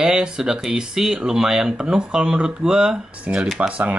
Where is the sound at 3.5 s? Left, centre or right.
Right.